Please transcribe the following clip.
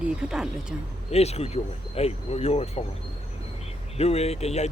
Khatat le cha. Is goed, jongen. Hey, je hoort van me. Doe ik en jij.